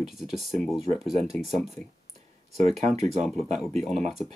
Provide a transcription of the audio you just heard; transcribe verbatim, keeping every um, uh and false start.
Are just symbols representing something. So a counterexample of that would be onomatopoeia.